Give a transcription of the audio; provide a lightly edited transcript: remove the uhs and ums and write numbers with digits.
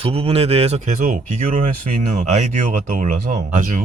두 부분에 대해서 계속 비교를 할 수 있는 아이디어가 떠올라서 아주